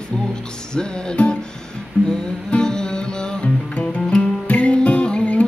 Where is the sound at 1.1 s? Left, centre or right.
Left.